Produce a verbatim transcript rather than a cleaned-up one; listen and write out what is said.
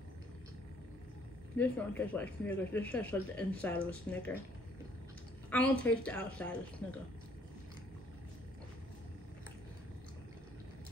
This don't taste like Snickers. This tastes like the inside of a Snicker. I don't taste the outside of Snicker.